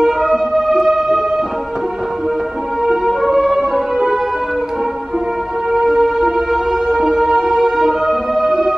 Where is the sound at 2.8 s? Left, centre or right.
Centre.